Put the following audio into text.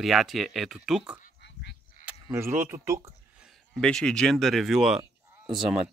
Предприятие ето тук. Между другото, тук беше и джендър ревюа за